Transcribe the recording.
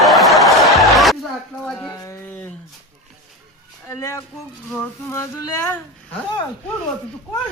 આટલા વાગે? અલ્યા, કોક રોતું નતું લે. કોણ હતું તું? કોણ?